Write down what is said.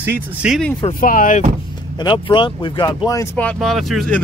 Seats, seating for 5, and up front we've got blind spot monitors in